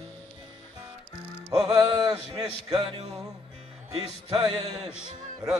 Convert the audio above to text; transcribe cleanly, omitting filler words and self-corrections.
Chowasz w mieszkaniu i stajesz.